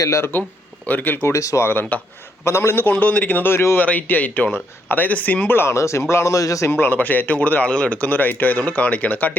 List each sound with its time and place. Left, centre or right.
0.0 s speech: left
0.9 s speech: left
1.3 s speech: left
1.6 s speech: left
2.4 s speech: left
2.7 s speech: left
3.5 s speech: left
3.8 s speech: left
6.7 s speech: left